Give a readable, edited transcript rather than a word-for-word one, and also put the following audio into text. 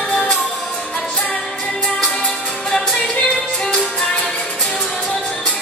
I try to deny it, but I'm facing the truth. I used to do it.